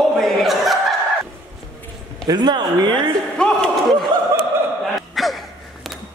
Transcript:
Oh, baby. Isn't that weird?